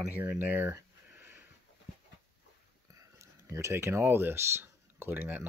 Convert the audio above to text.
Here and there. You're taking all this, including that.